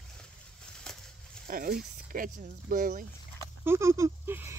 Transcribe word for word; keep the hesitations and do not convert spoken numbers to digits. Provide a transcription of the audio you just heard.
Oh, he's scratching his belly.